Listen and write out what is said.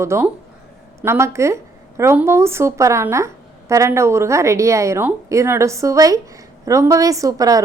போதும், நமக்கு ரொம்பவும் சூப்பரான பிரண்டை ஊறுகாய் ரெடி ஆயிரும். இதனோட சுவை ரொம்பவே சூப்பராக.